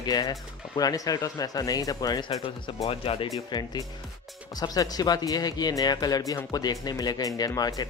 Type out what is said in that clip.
गया है। और पुरानी सेल्टोस में ऐसा नहीं था, पुरानी सेल्टोस इससे बहुत ज़्यादा ही डिफरेंट थी। और सबसे अच्छी बात यह है कि ये नया कलर भी हमको देखने मिलेगा इंडियन मार्केट।